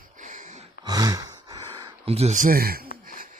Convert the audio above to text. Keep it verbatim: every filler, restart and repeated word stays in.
I'm just saying.